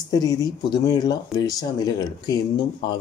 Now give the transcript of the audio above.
രീതി, പുതുമയുള്ള വേശ്യാനിലകൾ ഒക്കെ എന്നും.